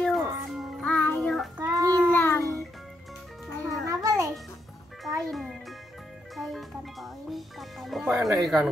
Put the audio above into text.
Ayo hilang. Apa le? Koin. Saya ikan koin katanya. Apa enak ikan?